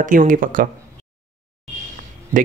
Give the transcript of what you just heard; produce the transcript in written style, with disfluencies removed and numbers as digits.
आती होंगी पक्का।